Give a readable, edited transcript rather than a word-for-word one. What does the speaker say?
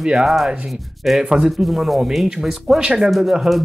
Viagem, fazer tudo manualmente, mas com a chegada da Hub.